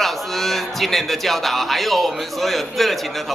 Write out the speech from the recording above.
老师今年的教导，还有我们所有热情的同。